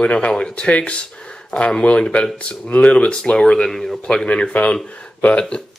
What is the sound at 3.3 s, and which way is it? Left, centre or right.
Speech, centre.